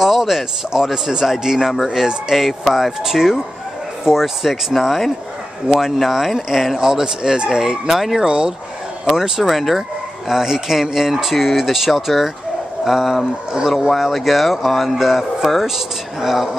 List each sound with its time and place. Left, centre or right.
0.0 s speech: centre
6.0 s speech: centre
8.2 s speech: right; by 9.8 s centre
10.2 s speech: centre
13.7 s speech: centre